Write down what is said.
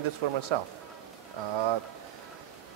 This for myself.